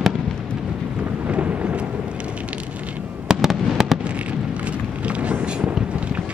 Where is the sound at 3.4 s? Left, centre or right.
Centre.